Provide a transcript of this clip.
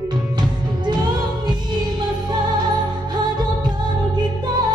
Demi masa hadapan kita.